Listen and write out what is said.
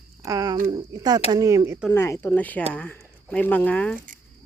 Itatanim. Ito na siya. May mga